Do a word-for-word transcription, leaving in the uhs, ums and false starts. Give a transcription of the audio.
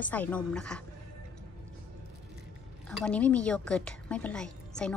ใส่นมนะคะ วันนี้ไม่มีโยเกิร์ตไม่เป็นไร ใส่นม